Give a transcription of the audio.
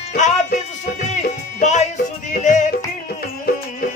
आबिज सुदी बाई सुदी लेकिन।